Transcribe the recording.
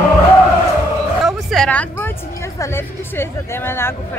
Много се радва, че ние за Левски ще изядем една гофрета.